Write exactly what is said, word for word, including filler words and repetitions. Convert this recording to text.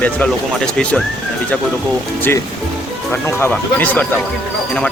Bachelor લોકો માટે special અને બીજા કોઈ લોકો જે ઘરનું ખાવા મિસ કરતા હોય એના માટે.